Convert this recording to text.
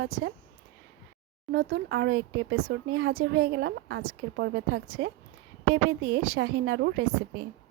আছেন। নতুন আরও একটি এপিসোড নিয়ে হাজির হয়ে গেলাম। আজকের পর্বে থাকছে পেঁপে দিয়ে শাহি নাড়ুর রেসিপি।